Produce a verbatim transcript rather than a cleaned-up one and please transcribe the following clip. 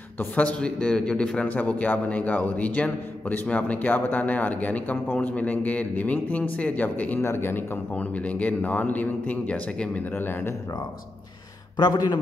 तो फर्स्ट जो डिफरेंस है वो क्या बनेगा, ओरिजिन। और इसमें आपने क्या बताना है, ऑर्गेनिक कंपाउंड्स मिलेंगे लिविंग थिंग से, जबकि इनऑर्गेनिक कंपाउंड मिलेंगे non living thing जैसे कि mineral and rocks. Property number।